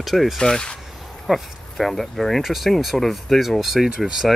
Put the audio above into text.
Too. So I found that very interesting. Sort of, these are all seeds we've saved.